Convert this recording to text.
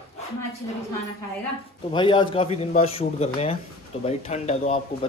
माछी भी खाना खाएगा। तो भाई आज काफ़ी दिन बाद शूट कर रहे हैं, तो भाई ठंड है तो आपको।